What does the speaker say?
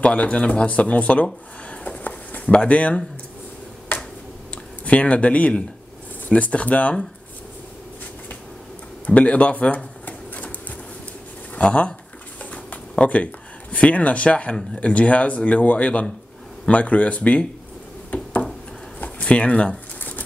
على جنب، هسه بنوصله. بعدين في عندنا دليل الاستخدام، بالإضافة okay، في عندنا شاحن الجهاز اللي هو أيضا micro USB. في عندنا.